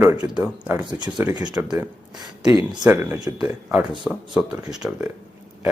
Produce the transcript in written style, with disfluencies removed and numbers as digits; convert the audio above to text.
যুদ্ধ 1866 খ্রিস্টাব্দে। 3. স্যাডেনের যুদ্ধে 1870 খ্রিস্টাব্দে।